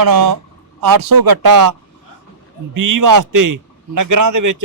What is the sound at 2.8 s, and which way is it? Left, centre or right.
A man's voice, right.